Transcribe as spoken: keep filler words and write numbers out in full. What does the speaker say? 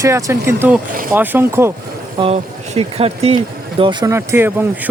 আছেন কিন্তু অসংখ্য শিক্ষার্থী, দর্শনার্থী এবং।